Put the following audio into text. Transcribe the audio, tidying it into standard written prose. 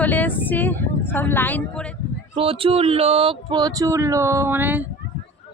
চলে এসেছি, সব লাইন পড়ে, প্রচুর লোক, প্রচুর লোক, মানে।